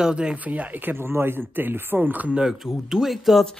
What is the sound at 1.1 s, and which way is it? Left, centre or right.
Speech, right.